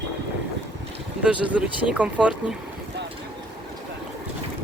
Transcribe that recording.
Дуже зручні, комфортні.